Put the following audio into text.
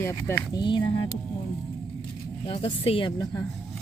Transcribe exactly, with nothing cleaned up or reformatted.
สียบแบบนี้นะคะ ทุกคน แล้วก็เสียบนะคะ